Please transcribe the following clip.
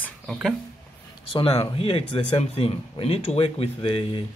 Okay, so now here it's the same thing. We need to work with the